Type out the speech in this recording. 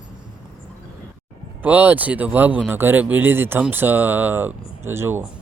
પછી તો બાબુના ઘરે પી લીધી થમ્સઅપ. તો જુઓ.